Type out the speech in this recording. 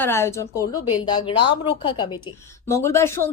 আয়োজন করল বেলদা গ্রাম রক্ষা কমিটি। মঙ্গলবার।